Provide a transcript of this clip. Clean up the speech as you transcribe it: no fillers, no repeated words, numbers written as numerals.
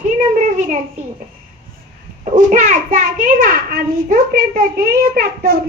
नम्र विनंती. उठा, जागे व्हा. आम्ही जोपर्यंत ध्येय प्राप्त होत.